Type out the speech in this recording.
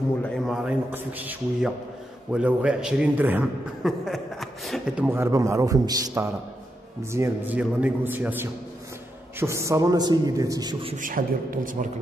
مول العمارة ينقص لك شي شوية ولو غير 20 درهم، حيت المغاربة معروفين بالشطاره. مزيان مزيان la négociation. شوف الصالون سيداتي، شوف شوف شحال ديال الطول تبارك.